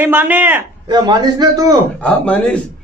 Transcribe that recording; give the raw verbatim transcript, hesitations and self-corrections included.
માને. એ માનીશ ને તું? હા, માનીશ.